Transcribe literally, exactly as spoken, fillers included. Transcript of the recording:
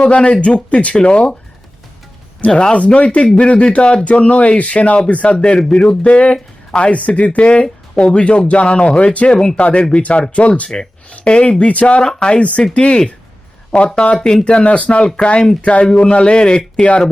প্রদানের যুক্তি ছিল, রাজনৈতিক বিরোধিতার জন্য এই সেনা অফিসারদের বিরুদ্ধে আইসিটিতে অভিযোগ জানানো হয়েছে এবং তাদের বিচার চলছে। এই বিচার আইসিটির, অর্থাৎ ইন্টারন্যাশনাল ক্রাইম ট্রাইব্যুনালের এখতিয়ার।